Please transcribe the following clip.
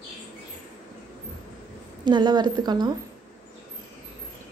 நல்லா வறுத்துக்கலாம்.